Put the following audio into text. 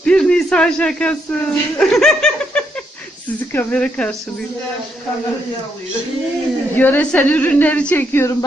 Bir Nisan şakası. Sizi kamera karşılıyor. Yöresel ürünleri çekiyorum.